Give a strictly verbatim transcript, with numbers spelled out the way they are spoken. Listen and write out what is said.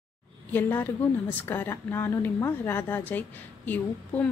ಎಲ್ಲರಿಗೂ ನಮಸ್ಕಾರ. ನಾನು ನಿಮ್ಮ ರಾಧಾ ಜೈ. ಈ ಉಪ್ಪು.